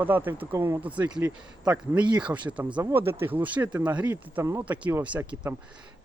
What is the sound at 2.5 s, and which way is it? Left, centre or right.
Speech, centre.